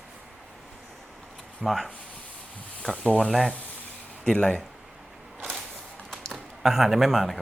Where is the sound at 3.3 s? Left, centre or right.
Centre.